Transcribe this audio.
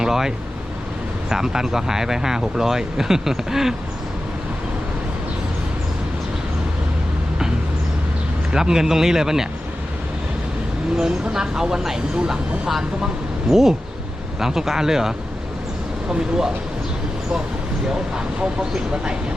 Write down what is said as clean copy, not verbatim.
200 3 ตันก็หายไป500-600 รับเงินตรงนี้เลยปะเนี่ย เงินเขานัดเอาวันไหนไม่รู้หลังสงกรานต์ก็มั้ง วู้หลังสงกรานต์เลยเหรอ ก็ไม่รู้อ่ะ ก็เดี๋ยวถามเขาเขาปิดวันไหนเนี่ย